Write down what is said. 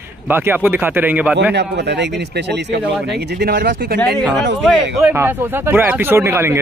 बाकी आपको दिखाते रहेंगे बाद में। हमने आपको बताया था एक दिन स्पेशली इसका ब्लॉग बनाएंगे, जिस दिन हमारे पास कोई कंटेंट नहीं होगा ना उस दिन आएगा। हाँ, पूरा एपिसोड निकालेंगे।